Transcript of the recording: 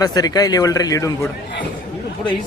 सरासरी काय लेवल राहील इडून पुढं? पुढे.